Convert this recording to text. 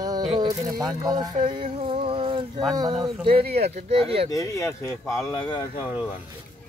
এখানে বান বানানোর সময় দেরি আছে, দেরি আছে, দেরি আছে, পাল লাগা আছে।